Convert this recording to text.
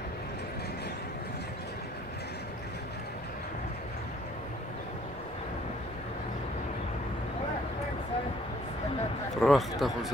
Pragtig, ons.